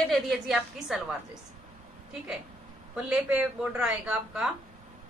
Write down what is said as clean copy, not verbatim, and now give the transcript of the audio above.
ये दे दिए जी आपकी सलवार जैसी, ठीक है। पल्ले पे बॉर्डर आएगा आपका।